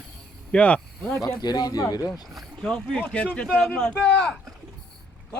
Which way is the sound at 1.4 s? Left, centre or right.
Left.